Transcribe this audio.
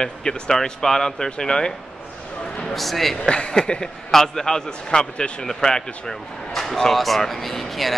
Get the starting spot on Thursday night? We'll see. How's this competition in the practice room so far? I mean, you can't.